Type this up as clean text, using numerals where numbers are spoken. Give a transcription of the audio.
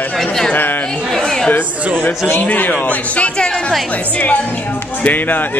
And this is Neil. Date, time, and place. Dana.